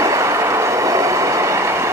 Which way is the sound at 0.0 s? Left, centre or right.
Right.